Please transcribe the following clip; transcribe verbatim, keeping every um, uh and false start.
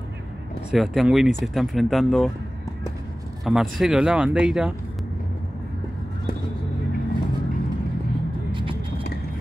Sebastián Winnie se está enfrentando a Marcelo Lavandeira.